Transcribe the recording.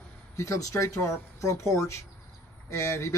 He comes straight to our front porch, and he